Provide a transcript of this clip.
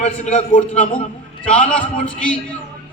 కోరుతున్నాము. చాలా స్పోర్ట్స్ కి.